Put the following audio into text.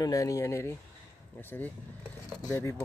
नानी यहाँनिर यसरी बेबी।